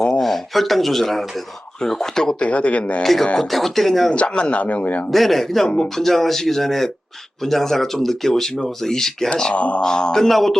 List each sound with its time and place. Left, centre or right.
0.0 s speech: centre
2.4 s a man's voice: left
3.0 s speech: centre
4.1 s a man's voice: left
5.1 s speech: centre
5.6 s a man's voice: left
6.0 s speech: centre
9.6 s a man's voice: left
9.8 s speech: centre
10.2 s speech: centre